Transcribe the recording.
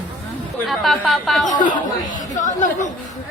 อ่ะเป่าเป่าเป่า